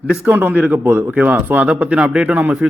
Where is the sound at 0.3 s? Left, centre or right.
Right.